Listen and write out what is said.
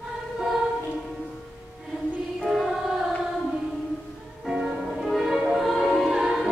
I'm loving and becoming.